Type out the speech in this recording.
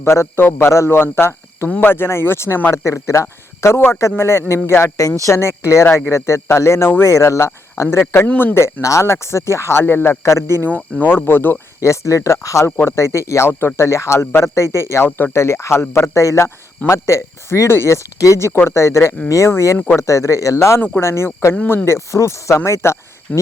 ಬರುತ್ತೋ ಬರಲ್ವೋ ಅಂತ ತುಂಬ ಜನ ಯೋಚನೆ ಮಾಡ್ತಿರ್ತೀರ. ಕರು ಹಾಕಿದ್ಮೇಲೆ ನಿಮಗೆ ಆ ಟೆನ್ಷನ್ನೇ ಕ್ಲಿಯರ್ ಆಗಿರುತ್ತೆ, ತಲೆನೋವೇ ಇರಲ್ಲ. ಅಂದರೆ ಕಣ್ಮುಂದೆ 4 ಸತಿ ಹಾಲೆಲ್ಲ ಕರ್ದು ನೀವು ನೋಡ್ಬೋದು, ಎಷ್ಟು ಲೀಟ್ರ್ ಹಾಲು ಕೊಡ್ತೈತೆ, ಯಾವ ತೊಟ್ಟಲ್ಲಿ ಹಾಲು ಬರ್ತೈತೆ, ಯಾವ ತೊಟ್ಟಲ್ಲಿ ಹಾಲು ಬರ್ತಾ ಇಲ್ಲ, ಮತ್ತು ಫೀಡು ಎಷ್ಟು ಕೆಜಿ ಕೊಡ್ತಾಯಿದ್ರೆ, ಮೇವು ಏನು ಕೊಡ್ತಾಯಿದ್ರೆ ಎಲ್ಲನೂ ಕೂಡ ನೀವು ಕಣ್ಮುಂದೆ ಪ್ರೂಫ್ ಸಮೇತ.